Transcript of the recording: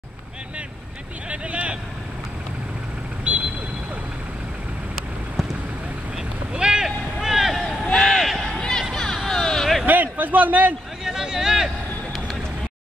Man, first ball, man.